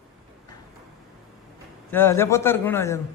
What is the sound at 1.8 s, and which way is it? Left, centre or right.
A man's voice, centre.